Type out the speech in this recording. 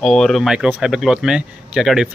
और microfibre cloth में क्या क्या डिफरेंस।